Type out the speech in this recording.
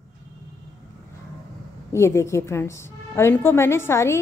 ये देखिए फ्रेंड्स, और इनको मैंने सारी